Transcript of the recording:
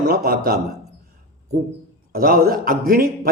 பார்க்காம, அதாவது அக்னி.